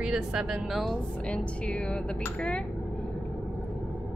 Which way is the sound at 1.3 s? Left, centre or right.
Left.